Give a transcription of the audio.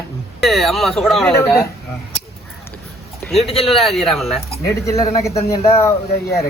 அம்மா சோடா நீட்டு செல்லுறா ராமண்ணா. நீட்டு சில்லறை எனக்கு தெரிஞ்சுட்டா உதவியா.